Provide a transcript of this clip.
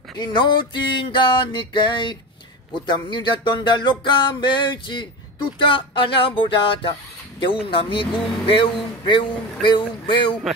Y no tinga ni que, puta mira tonda loca, si tú estás enamorada de un amigo meu, meu, meu, meu.